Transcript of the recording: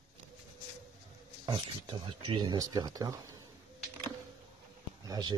Ensuite, on va utiliser un aspirateur. Là, j'ai